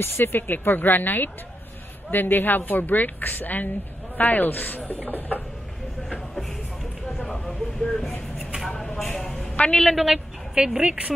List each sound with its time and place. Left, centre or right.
0.0 s a woman's voice: left
7.2 s a sound: centre
9.9 s a woman's voice: centre
10.5 s a woman's voice: centre